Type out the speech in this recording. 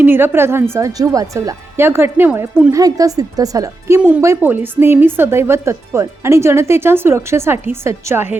निरपराधांचा जीव वाचवला. या घटनेमुळे पुन्हा एकदा सिद्ध झालं की मुंबई पोलीस नेहमी सदैव तत्पर आणि जनतेच्या सुरक्षेसाठी सज्ज आहे.